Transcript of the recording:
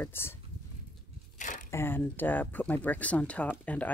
And put my bricks on top, and I